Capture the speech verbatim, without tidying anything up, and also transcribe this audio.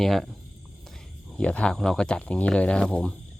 นี่ฮะ เหยื่อทากของเราก็จัดอย่างนี้เลยนะครับผม